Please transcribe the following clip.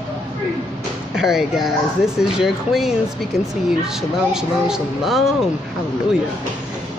All right, guys, this is your queen speaking to you. Shalom, shalom, shalom. Hallelujah.